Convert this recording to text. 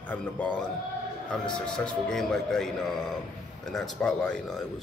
Having the ball and having a successful game like that, in that spotlight, it was.